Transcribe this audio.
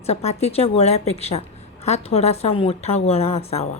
चपातीच्या गोळ्यापेक्षा हा थोडासा मोठा गोळा असावा.